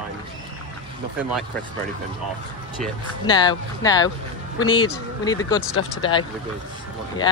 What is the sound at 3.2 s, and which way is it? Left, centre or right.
Speech, centre.